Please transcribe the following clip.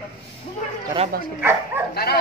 Tara, basketball. Tara.